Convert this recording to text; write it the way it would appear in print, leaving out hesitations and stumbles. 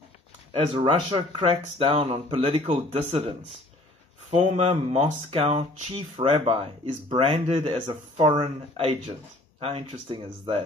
As Russia cracks down on political dissidents, former Moscow chief rabbi is branded as a foreign agent. How interesting is that?